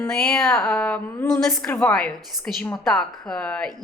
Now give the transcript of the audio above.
Ну, не скривають, скажімо так.